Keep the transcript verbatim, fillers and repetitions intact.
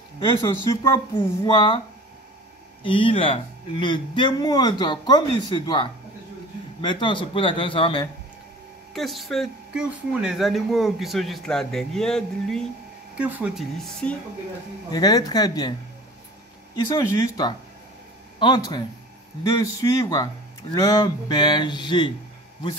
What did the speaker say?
Et son super pouvoir, il le démontre comme il se doit. Maintenant, on se pose la question de savoir, mais qu'est-ce fait, que font les animaux qui sont juste là derrière de lui? Que font-ils ici? Regardez très bien. Ils sont juste en train de suivre leur berger. Vous